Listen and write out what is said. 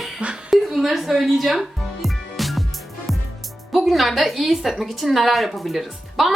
Bunları söyleyeceğim. Bugünlerde iyi hissetmek için neler yapabiliriz? Bana